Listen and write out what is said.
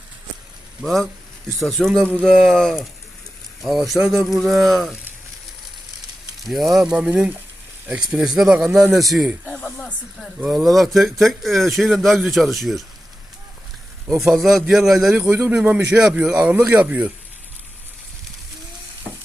Bak istasyon da burada. Ağaçlar da burada. Ya Mami'nin ekspresine bak anneannesi. Eyvallah, süper. Vallahi bak tek şeyle daha güzel çalışıyor. O fazla diğer rayları koyduk mu Mami şey yapıyor, ağırlık yapıyor.